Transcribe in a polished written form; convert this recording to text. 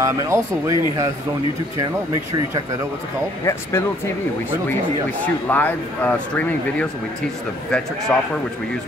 And also, Laney has his own YouTube channel. Make sure you check that out. What's it called? Yeah, Spindle TV. We shoot live streaming videos, and we teach the Vectric software, which we use.